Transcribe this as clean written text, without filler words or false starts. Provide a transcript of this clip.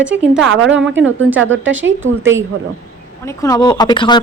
কিন্তু আবারও আমাকে নতুন চাদরটা সেই তুলতেই হলো। অনেকক্ষণ অপেক্ষা করার।